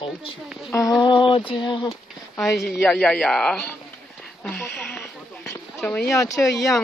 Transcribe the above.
哦，这样，哎呀呀呀，哎，怎么要这样？